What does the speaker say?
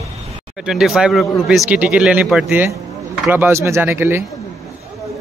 25 rupees की ticket लेनी पड़ती है क्लब हाउस में जाने के लिए।